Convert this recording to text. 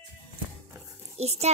ಇಷ್ಟ.